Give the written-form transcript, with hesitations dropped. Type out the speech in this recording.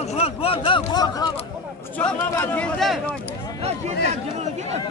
Bol, bol, bol. Quchoqlama, tezda. Tezda.